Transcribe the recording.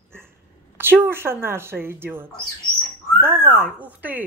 Чуша наша идет. Давай, ух ты.